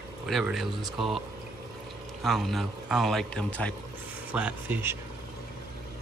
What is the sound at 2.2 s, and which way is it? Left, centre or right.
Speech, centre.